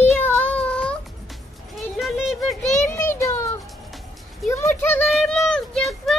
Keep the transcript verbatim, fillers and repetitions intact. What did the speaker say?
Ya. Hello Neighbor değil miydi o? Yumurtalarımı alacak.